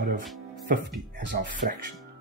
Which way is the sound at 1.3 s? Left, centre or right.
Right.